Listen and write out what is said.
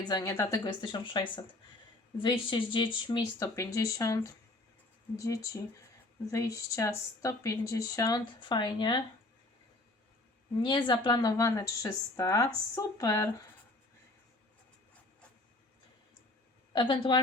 Jedzenie, dlatego jest 1600. Wyjście z dziećmi 150. Dzieci, wyjścia 150, fajnie. Niezaplanowane 300, super. Ewentualnie.